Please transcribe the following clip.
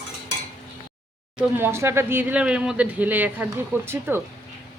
তো মশলাটা দিয়ে দিলাম এর মধ্যে ঢেলে, এক হাত দিয়ে করছি তো।